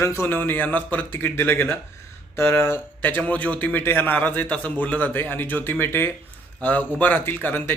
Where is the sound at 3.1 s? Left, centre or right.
Centre.